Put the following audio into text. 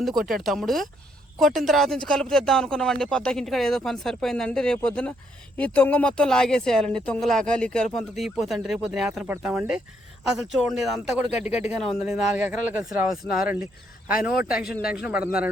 ముందు కొట్టాడు తమ్ముడు. కొట్టిన తర్వాత నుంచి కలుపు తెద్దాం అనుకున్నామండి. పొద్దుకి ఇంటికాడ ఏదో పని సరిపోయిందండి. రేపు పొద్దున ఈ తొంగ మొత్తం లాగేసేయాలండి. తొంగ లాగాలి, ఈ కలుపు అంతా దిగిపోతుంది. రేపు పొద్దున యాతన పడతామండి. అసలు చూడండి, ఇదంతా కూడా గడ్డి గడ్డిగానే ఉందండి. 4 ఎకరాలు కలిసి రావాల్సినారండి. ఆయన ఓ టెన్షన్ పడుతున్నారండి.